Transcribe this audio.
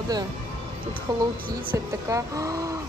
Тут Hello Kitty такая.